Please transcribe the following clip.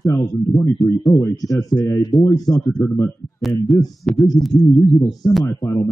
2023 OHSAA Boys Soccer Tournament and this Division II Regional Semifinal.